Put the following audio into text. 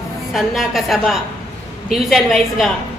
సన్నాహక సభ డివిజన్ వైజ్గా.